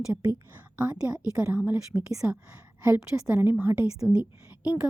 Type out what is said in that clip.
చెప్పి ఆద్య ఇక రామలక్ష్మికి హెల్ప్ చేస్తానని మాట ఇస్తుంది. ఇంకా.